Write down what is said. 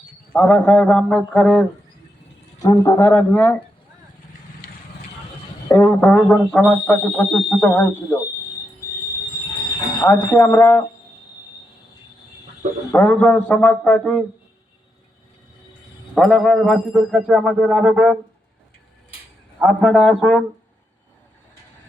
বাবা সাহেব আম্বেদকরের চিন্তাধারা নিয়ে এই বহুজন সমাজ পার্টি প্রতিষ্ঠিত হয়েছিল। আজকে আমরা বহুজন সমাজ পার্টি বলাগড়বাসীদের কাছে আমাদের আবেদন, আপনারা আসুন।